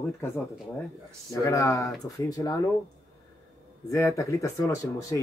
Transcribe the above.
כזאת, אתה רואה? נראה לצופים שלנו. זה התקליט הסולו של משה.